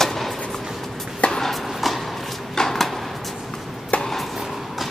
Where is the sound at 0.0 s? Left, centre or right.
Centre.